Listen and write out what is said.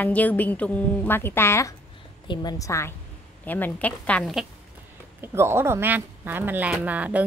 Dư pin trung Makita đó thì mình xài để mình cắt cành, cắt gỗ rồi mấy anh. Đấy, mình làm đơn.